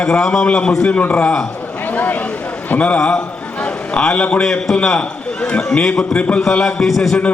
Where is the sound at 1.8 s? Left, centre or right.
Left.